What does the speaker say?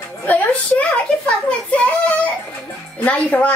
Like, oh shit, I can fuck with it. And now you can rock.